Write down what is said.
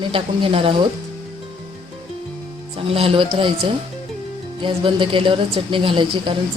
टाकून घेणार आहोत. चांगलं हलवत राहायचं. गॅस बंद केल्यावरच चटणी घालायची, कारण.